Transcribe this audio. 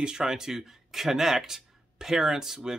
He's trying to connect parents with